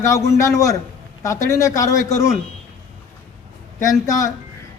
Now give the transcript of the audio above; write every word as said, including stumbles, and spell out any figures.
गावगुंडांवर तातडीने कारवाई करून त्यांना.